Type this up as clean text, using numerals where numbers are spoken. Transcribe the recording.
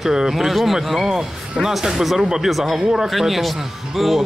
придумать, да. Но у нас как бы заруба без оговорок. Конечно. Поэтому, вот.